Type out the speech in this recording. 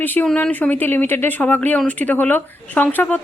কৃষি উন্নয়ন সমিতি লিমিটেডের সভাগৃহে অনুষ্ঠিত হল শংসাপত্র।